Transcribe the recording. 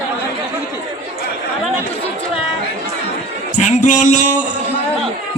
పెంట్రోల్లో.